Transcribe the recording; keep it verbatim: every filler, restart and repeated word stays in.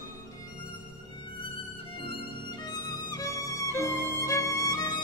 (no speech)